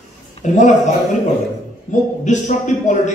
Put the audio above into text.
अनि मलाई फरक पनि पर्दैन। म डिस्ट्रक्टिभ पोलिटिक्स।